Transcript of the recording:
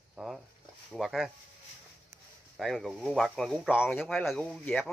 Đó, gu bật ha. Đây mà gu bật mà gu tròn chứ không phải là gu dẹp.